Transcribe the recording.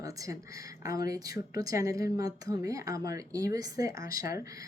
আছেন। আমার এই ছোট্ট চ্যানেলের মাধ্যমে আমার ইউএসএ আসার